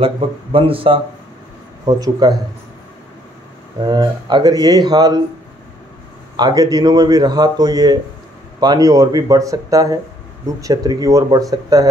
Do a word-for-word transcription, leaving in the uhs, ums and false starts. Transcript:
लगभग बंद सा हो चुका है। अगर यही हाल आगे दिनों में भी रहा तो ये पानी और भी बढ़ सकता है, डूब क्षेत्र की ओर बढ़ सकता है।